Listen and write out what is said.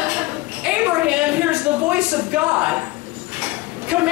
Abraham hears the voice of God.